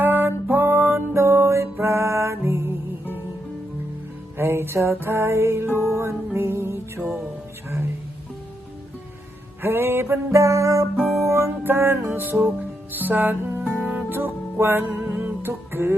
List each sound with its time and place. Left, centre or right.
0.0 s music: right
4.4 s music: right
9.6 s music: right
10.9 s music: centre
11.2 s music: right
11.6 s music: right